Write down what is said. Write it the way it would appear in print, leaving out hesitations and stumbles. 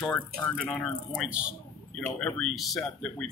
Short earned and unearned points, you know, every set that we've